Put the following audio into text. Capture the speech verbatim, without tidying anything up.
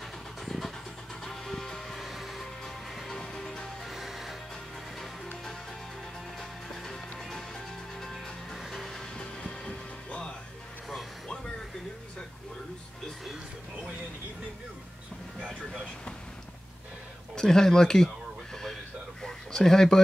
Live from One America News headquarters, this is the O A N Evening News. Patrick Usher. Say hi, Lucky. Say hi, buddy.